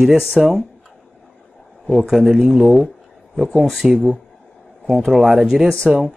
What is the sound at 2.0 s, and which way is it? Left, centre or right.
Speech, centre.